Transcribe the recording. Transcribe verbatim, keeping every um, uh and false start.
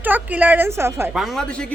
Stock clearance offer. বাংলাদেশে।